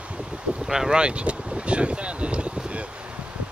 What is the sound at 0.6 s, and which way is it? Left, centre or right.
Boat, centre.